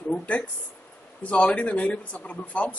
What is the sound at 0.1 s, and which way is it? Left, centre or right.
Speech, centre.